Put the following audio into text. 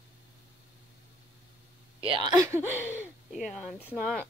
Yeah. Yeah, it's not.